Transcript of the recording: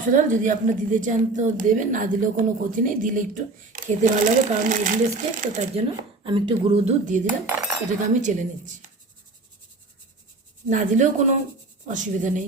যদি আপনার দিতে চান তো দেবেন, না দিলেও কোনো ক্ষতি নেই, দিলে একটু খেতে ভালো হবে, কারণ এগলেস কেক তো, তার জন্য আমি একটু গুঁড়ো দুধ দিয়ে দিলাম। এটাকে আমি চেলে নিচ্ছি, না দিলেও কোনো অসুবিধা নেই।